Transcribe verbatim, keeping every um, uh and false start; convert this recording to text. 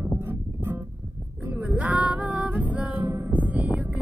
And when lava overflows, you can.